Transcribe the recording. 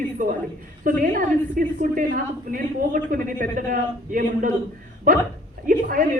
తీసుకోవాలి. సో నేను ఆ రిస్క్ తీసుకుంటే నాకు నేను పోగొట్టుకునేది పెద్దగా ఏముండదు. But if I'm